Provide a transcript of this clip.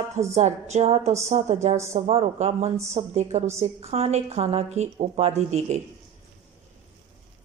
7000 जात और 7000 सवारों का मनसब देकर उसे खाने खाना की उपाधि दी गई।